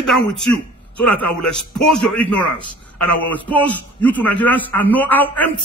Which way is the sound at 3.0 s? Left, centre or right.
Left.